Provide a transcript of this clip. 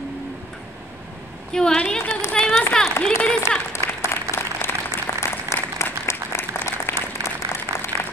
今日はありがとうございました。ゆりかでした。